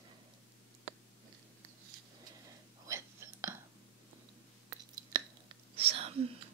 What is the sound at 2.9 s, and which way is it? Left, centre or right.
Whispering, right.